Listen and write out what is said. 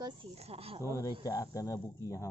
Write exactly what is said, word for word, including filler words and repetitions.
ก็สีขาว ต้องได้จากกันนะบุกี้เฮา.